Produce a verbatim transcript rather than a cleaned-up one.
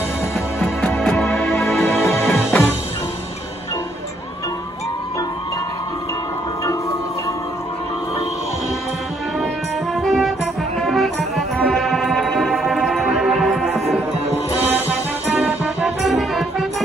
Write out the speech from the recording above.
(no speech)